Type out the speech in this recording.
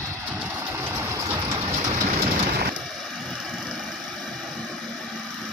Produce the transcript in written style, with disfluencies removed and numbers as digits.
(no speech)